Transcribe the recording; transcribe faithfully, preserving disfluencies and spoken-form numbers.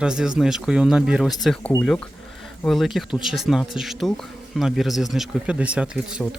Зі знижкою набір ось цих кульок великих, тут шістнадцять штук, набір зі знижкою п'ятдесят відсотків.